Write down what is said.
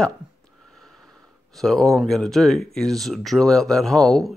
So all I'm going to do is drill out that hole.